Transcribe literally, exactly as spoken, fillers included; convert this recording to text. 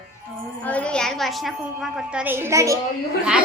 ಅವರು ಯಾರಿಗೂ ಅರ್ಶಿನ ಕುಂಕುಮ ಕೊಡ್ತಾರೆ ಇಲ್ಲ.